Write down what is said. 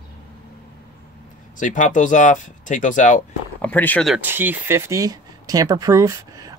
So you pop those off, take those out. I'm pretty sure they're T50 tamper proof.